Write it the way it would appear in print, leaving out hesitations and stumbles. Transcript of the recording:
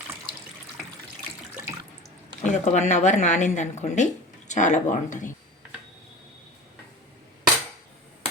ఇది ఒక 1 అవర్ నానింది అనుకోండి, చాలా బాగుంటుంది.